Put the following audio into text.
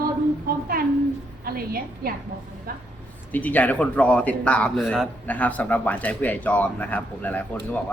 อดูพร้อมกันอะไรเงี้ยอยากบอกเลยปะ จริงๆอยากให้ทุกคนรอติดตามเลย ครับ นะครับสำหรับหวานใจผู้ใหญ่จอมนะครับผมหลายๆคนก็บอกว่า